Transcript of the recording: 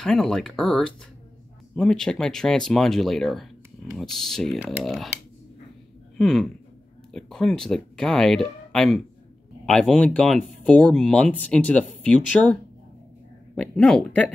Kinda like Earth. Let me check my transmodulator. Let's see, According to the guide, I've only gone 4 months into the future? Wait, no, that